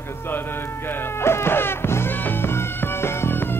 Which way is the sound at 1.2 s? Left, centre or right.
Left.